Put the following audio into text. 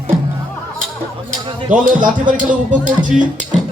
দলের লাঠি বাড়ি খেলা উপভোগ করছি।